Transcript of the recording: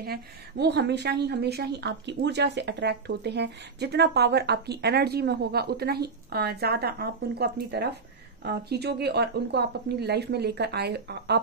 हैं वो हमेशा ही आपकी ऊर्जा से अट्रैक्ट होते हैं। जितना पावर आपकी एनर्जी में होगा उतना ही ज्यादा आप उनको अपनी तरफ खींचोगे और उनको आप अपनी लाइफ में लेकर आ